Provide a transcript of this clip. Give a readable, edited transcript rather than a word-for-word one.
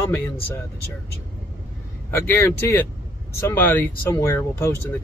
Inside the church. I guarantee it, somebody somewhere will post in the